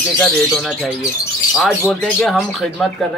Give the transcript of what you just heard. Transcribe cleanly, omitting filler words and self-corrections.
का रेट होना चाहिए। आज बोलते हैं कि हम खिदमत कर रहे।